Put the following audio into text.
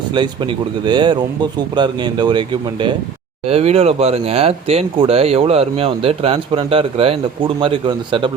Slice பண்ணி கொடுக்குது. ரொம்ப சூப்பராக இருக்குங்க இந்த ஒரு எக்யூப்மெண்ட்டு. வீடியோவில் பாருங்கள், தேன் கூட எவ்வளோ அருமையாக வந்து டிரான்ஸ்பரண்ட்டாக இருக்கிற இந்த கூடு மாதிரி இருக்கிற இந்த செட்டப்பில்.